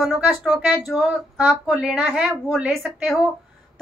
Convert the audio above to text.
दोनों का स्टॉक है, जो आपको लेना है वो ले सकते हो।